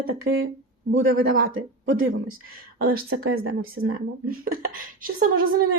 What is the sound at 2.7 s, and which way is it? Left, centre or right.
Speech, right.